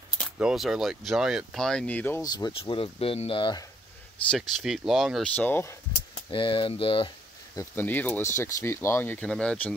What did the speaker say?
Those are like giant pine needles, which would have been 6 feet long or so. And if the needle is 6 feet long, you can imagine